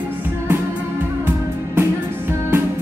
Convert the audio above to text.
(no speech)